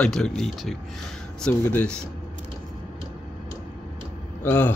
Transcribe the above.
I don't need to. So look at this. Oh.